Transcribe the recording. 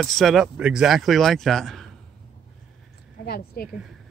It's set up exactly like that. I got a sticker.